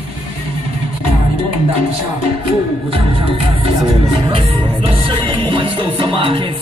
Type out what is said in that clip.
Seeing this.